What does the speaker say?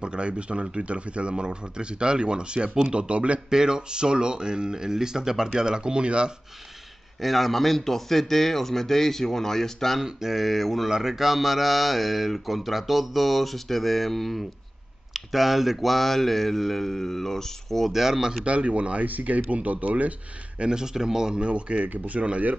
Porque lo habéis visto en el Twitter oficial de Modern Warfare 3 y tal. Y bueno, sí hay puntos dobles, pero solo en listas de partida de la comunidad. En armamento CT os metéis y bueno, ahí están, uno en la recámara, el contra todos, este de tal, de cual, los juegos de armas y tal. Y bueno, ahí sí que hay puntos dobles en esos tres modos nuevos que pusieron ayer.